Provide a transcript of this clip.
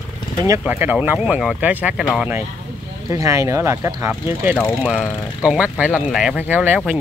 Thứ nhất là cái độ nóng mà ngồi kế sát cái lò này. Thứ hai nữa là kết hợp với cái độ mà con mắt phải lanh lẹ, phải khéo léo, phải.